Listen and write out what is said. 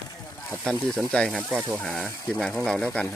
ครับท่านที่สนใจนะครับก็โทรหาทีมงานของเราแล้วกัน